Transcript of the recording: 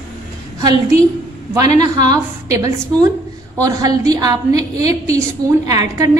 हल्दी 1.5 टेबलस्पून और हल्दी आपने 1 टीस्पून ऐड करना।